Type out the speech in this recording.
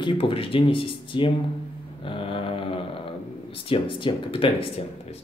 Повреждений систем, стен, капитальных стен. То есть.